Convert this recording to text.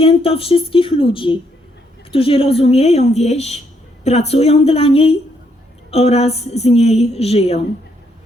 Święto wszystkich ludzi, którzy rozumieją wieś, pracują dla niej oraz z niej żyją.